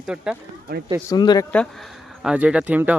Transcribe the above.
ভিতরটা অনেকটাই সুন্দর একটা, যেটা থিমটা।